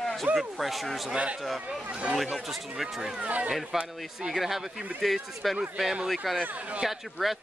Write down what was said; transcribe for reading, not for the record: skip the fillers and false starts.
Some good pressures, and that really helped us to the victory. And finally, so you're going to have a few days to spend with family, kind of catch your breath.